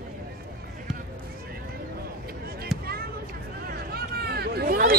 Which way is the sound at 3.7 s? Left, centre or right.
Right.